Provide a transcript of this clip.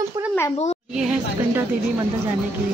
ये है सुकंडा देवी मंदिर जाने के लिए।